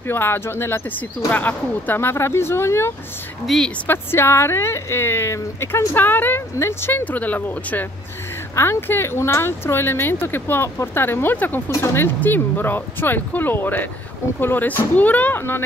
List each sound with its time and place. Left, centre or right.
0.1 s speech: left
1.3 s speech: left
3.4 s a woman's voice: centre
3.8 s speech: left
6.5 s speech: left
6.9 s speech: left
11.7 s speech: left